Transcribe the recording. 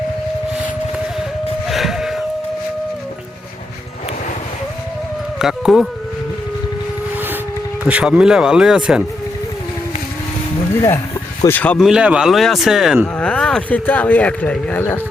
কাকু, তো সব মিলে ভালোই আছেন? বুঝলি না? কই সব মিলে ভালোই আছেন? হ্যাঁ, আছি তো, আমি একলাই।